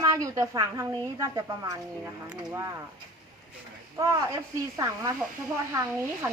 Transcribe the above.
มาอยู่แต่ฝั่งทางนี้น่าจะประมาณนี้นะคะหนูว่า ก็ FC สั่งมาเฉพาะทางนี้ค่ะ